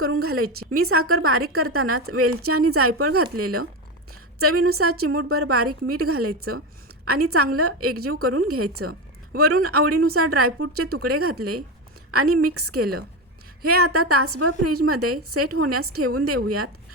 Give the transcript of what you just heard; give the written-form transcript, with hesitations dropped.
करून घालायची. मी साखर बारीक करतानाच वेलची आणि जायफळ घातलेलं. चवीनुसार चिमूटभर बारीक मीठ घालायचं आणि चांगलं एकजीव करून घ्यायचं. वरून आवडीनुसार ड्रायफ्रूटचे तुकडे घातले आणि मिक्स केलं. हे आता तासभर फ्रीजमध्ये सेट होण्यास ठेवून देऊयात.